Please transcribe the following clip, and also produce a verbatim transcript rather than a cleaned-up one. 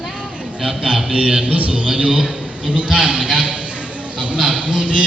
ครับกราบเรียนผู้สูงอายุทุกทุกๆท่านนะครับ สำหรับผู้ที่